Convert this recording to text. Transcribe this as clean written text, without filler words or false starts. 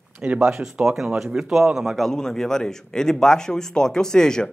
Ele baixa o estoque na loja virtual, na Magalu, na Via Varejo. Ele baixa o estoque, ou seja,